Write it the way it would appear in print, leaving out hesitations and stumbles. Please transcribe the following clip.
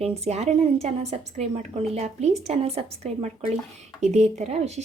Friends, ಯಾರೆಲ್ಲ ನನ್ನ channel subscribe ಮಾಡ್ಕೊಂಡಿಲ್ಲ, please channel subscribe ಮಾಡ್ಕೊಳ್ಳಿ. ಇದೇ ಥರ ವಿಶೇಷ.